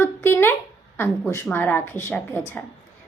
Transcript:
વૃત્તિને અંકુશમાં રાખી શકે છે.